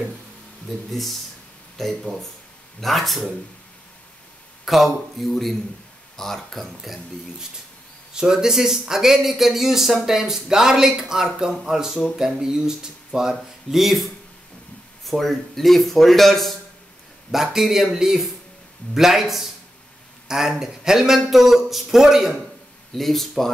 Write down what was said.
With this type of natural cow urine arkam can be used. So this is again you can use sometimes garlic arkam also can be used for leaf folders, bacterium leaf blights and helminthosporium leaf spot.